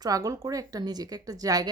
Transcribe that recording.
Struggle করে একটা নিজেকে একটা জায়গায়।